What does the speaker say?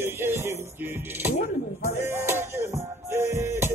It wasn't even hard.